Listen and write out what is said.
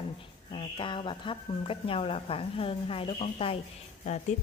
Cao và thấp cách nhau là khoảng hơn 2 đốt ngón tay. Tiếp.